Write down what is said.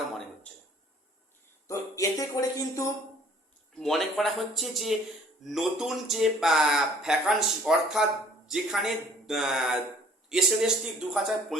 মনে হচ্ছে না। তো এতে করে কিন্তু মনে করা হচ্ছে যে নতুন যে ভ্যাকান্সি, অর্থাৎ যেখানে এসএলএসটি 2000।